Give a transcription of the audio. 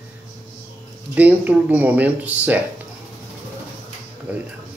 Dentro do momento certo.